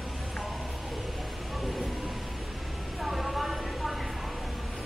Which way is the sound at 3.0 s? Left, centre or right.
Centre.